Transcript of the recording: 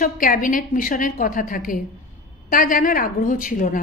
সব ক্যাবিনেট মিশনের কথা থাকে, তা জানার আগ্রহ ছিল না।